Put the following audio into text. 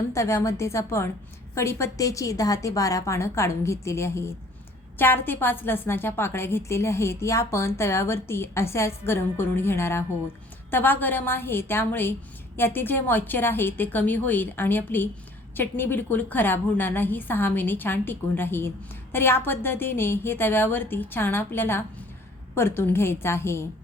तव्यामध्येच आपण कढीपत्त्याची 10 ते 12 पानं काढून घेतलेली आहेत. 4 ते 5 लसणाच्या पाकळ्या घेतलेल्या आहेत. या आपण तव्यावरती अशाच गरम करून घेणार आहोत. तवा गरम आहे त्यामुळे यातील जे मॉइश्चर आहे ते कमी होईल आणि आपली चटणी बिलकुल खराब होणार नाही, 6 महिने छान टिकून राहील. तर या पद्धतीने हे तव्यावरती छान आपल्याला परतून घ्यायचं आहे.